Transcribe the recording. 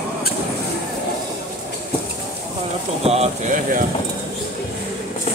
大家动啊，这些。